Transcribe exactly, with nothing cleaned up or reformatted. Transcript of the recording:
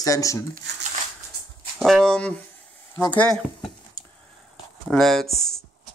Extension. Um, okay, let's.